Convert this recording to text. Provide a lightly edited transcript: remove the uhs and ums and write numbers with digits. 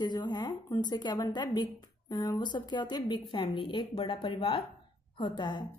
जो हैं उनसे क्या बनता है, बिग, वो सब क्या होती है, बिग फैमिली, एक बड़ा परिवार होता है।